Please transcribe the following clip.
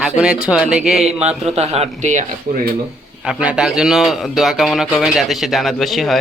আগুনের ছোঁয়া লেগে মাত্র তার হাতটি পড়ে গেল। আপনারা তার জন্য দোয়া কামনা করবেন যাতে সে জান্নাতবাসী হয়।